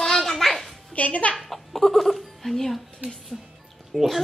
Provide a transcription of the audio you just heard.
깨끗다. 아니야, 또 있어. 우와.